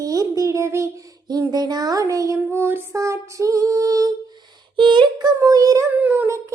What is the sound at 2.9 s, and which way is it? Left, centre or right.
Female singing, right.